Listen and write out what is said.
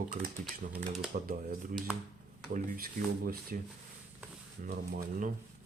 Критичного не випадає, друзі, по Львівській області. Нормально.